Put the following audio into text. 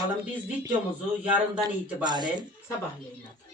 Biz videomuzu yarından itibaren Sabahleyin.